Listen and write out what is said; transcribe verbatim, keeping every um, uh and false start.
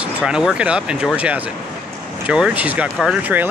Trying to work it up, and George has it. George, he's got Carter trailing.